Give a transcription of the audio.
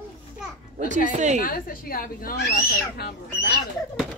What you see? Renata said she gotta be gone by a certain time, but Renata.